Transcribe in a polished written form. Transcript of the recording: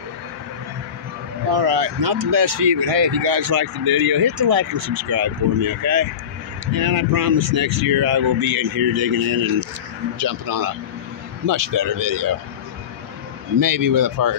All right, not the best view, but hey, if you guys like the video, hit the like and subscribe for me, okay? And I promise next year I will be in here digging in and jumping on a much better video. Maybe with a partner.